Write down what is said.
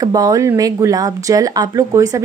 Bowl में गुलाब जल, आप लोग कोई सा भी।